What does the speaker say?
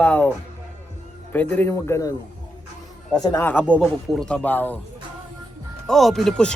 Pwede rin yung mag ganon. Kasi nakakabobo pag puro trabaho. Oo, pinupush.